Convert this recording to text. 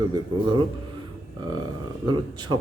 বের করবো। ধরো 6।